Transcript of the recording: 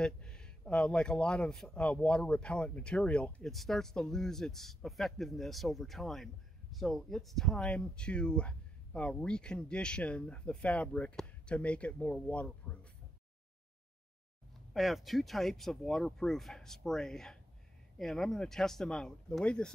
Like a lot of water repellent material, it starts to lose its effectiveness over time. So it's time to recondition the fabric to make it more waterproof. I have two types of waterproof spray, and I'm going to test them out. The way this